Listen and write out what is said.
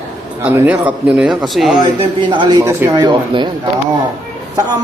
Ano niya, cut nyo na yan kasi Oo, ito yung pinaka-latest niya ngayon. mga 50 off na yan. Oo. Saka.